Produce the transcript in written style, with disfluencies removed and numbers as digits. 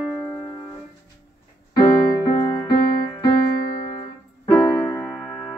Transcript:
(no speech)